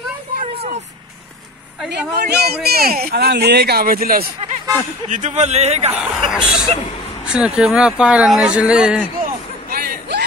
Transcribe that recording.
Sina camera paira neijilak'e.